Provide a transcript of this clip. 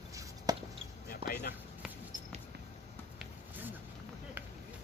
Miyatay na.